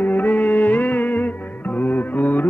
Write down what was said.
রে নূপুর।